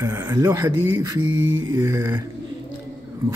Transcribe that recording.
اللوحة دي في.